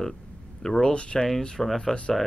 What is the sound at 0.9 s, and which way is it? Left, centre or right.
Speech, left.